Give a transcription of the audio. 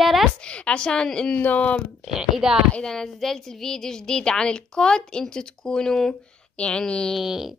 الجرس عشان انه يعني إذا نزلت الفيديو جديد عن الكود انتوا تكونوا يعني.